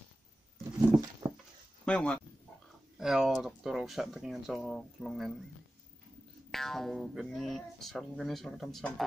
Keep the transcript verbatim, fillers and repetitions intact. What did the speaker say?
Mai ong. Eo doktor usa taking jok longen. Salgni salgni salgtam sampai.